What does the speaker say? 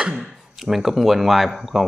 Mình cấp nguồn ngoài.